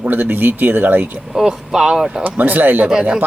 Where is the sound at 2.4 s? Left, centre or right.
Right.